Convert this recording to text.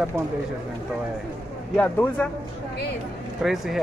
A bandeja, então é. E a dúzia? 13. R$ 13.